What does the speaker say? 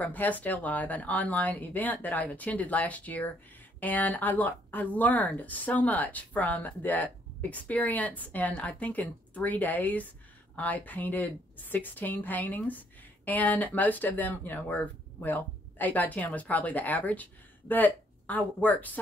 From PastellLive, an online event that I've attended last year, and I learned so much from that experience. And I think in 3 days, I painted 16 paintings, and most of them, you know, were, well, 8 by 10 was probably the average, but I worked so